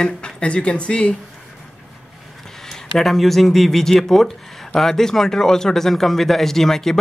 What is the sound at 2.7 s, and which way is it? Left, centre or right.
Speech, centre.